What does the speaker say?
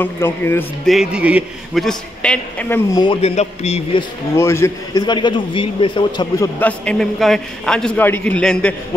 Ground clearance दे दी गई है, which is 10 mm more than the previous version. इस गाड़ी का जो व्हील बेस है वो 2610 mm का है एंड जिस गाड़ी की लेंथ है वो।